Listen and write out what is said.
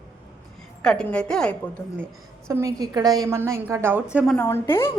Cutting అయితే అయిపోతుంది. So మీకు ఇక్కడ ఏమన్నా ఇంకా డౌట్స్ ఏమన్నా ఉంటే.